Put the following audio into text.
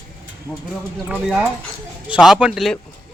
30 రూపాయలు చిల్లర. షాప్ అంటే లేవు.